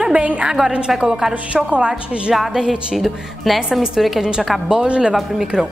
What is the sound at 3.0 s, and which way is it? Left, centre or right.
A woman's voice, centre.